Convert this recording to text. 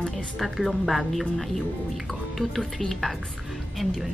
Is tatlong bag yung naiuuwi ko. 2 to 3 bags. And yun.